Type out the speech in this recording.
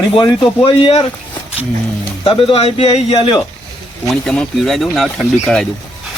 બોની તો પોઈ યાર. તમે તો અહીં બી આવી ગયા લ્યો. પાણી તમને પીવડાવી દઉં ના ઠંડુ કરાવી દઉં.